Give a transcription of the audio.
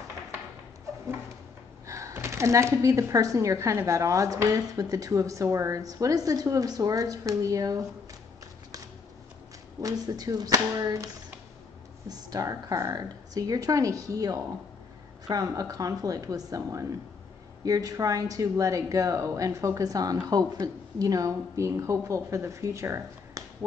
And that could be the person you're kind of at odds with, with the Two of Swords. What is the Two of Swords for Leo? What is the Two of Swords? The Star card. So you're trying to heal from a conflict with someone. You're trying to let it go and focus on hope for, you know, being hopeful for the future.